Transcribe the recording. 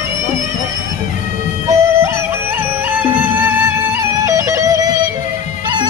(no speech)